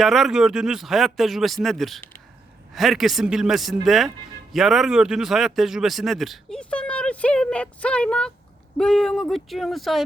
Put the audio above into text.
Yarar gördüğünüz hayat tecrübesi nedir? Herkesin bilmesinde yarar gördüğünüz hayat tecrübesi nedir? İnsanları sevmek, saymak, büyüğünü küçüğünü saymak.